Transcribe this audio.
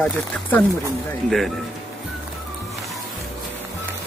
아주 특산물입니다. 네네.